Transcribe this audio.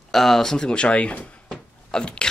Something which I've